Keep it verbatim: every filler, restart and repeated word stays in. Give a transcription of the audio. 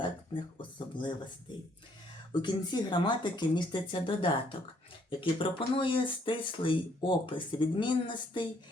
Особливостей. У кінці граматики міститься додаток, який пропонує стислий опис відмінностей.